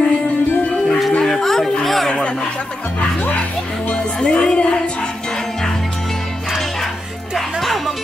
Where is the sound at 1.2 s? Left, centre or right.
Centre.